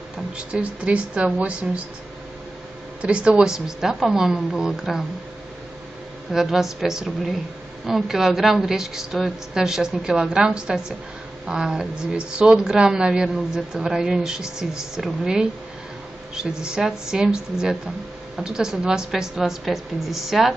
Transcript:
Там 400, 380, 380, да, по-моему, было грамм за 25 рублей. Ну, килограмм гречки стоит, даже сейчас не килограмм, кстати, а 900 грамм, наверное, где-то в районе 60 рублей, 60-70 где-то. А тут если 25, 25, 50.